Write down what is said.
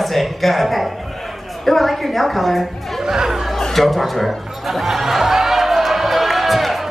Go ahead. Okay. Ooh, I like your nail color. Don't talk to her.